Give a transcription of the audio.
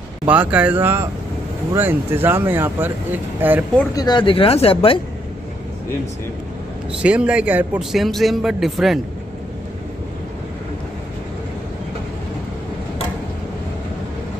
बाकायदा पूरा इंतज़ाम है यहाँ पर, एक एयरपोर्ट की तरह दिख रहा है साहब भाई। Same same same like airport, same same but different.